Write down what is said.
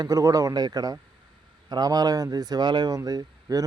కూడా ఉన్నాయి ఇక్కడ. రామాలయం ఉంది, శివాలయం ఉంది.